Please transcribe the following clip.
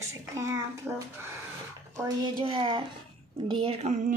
सकते हैं आप लोग। और ये जो है डियर कंपनी।